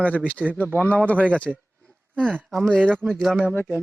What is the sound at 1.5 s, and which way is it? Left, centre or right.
Speech, centre.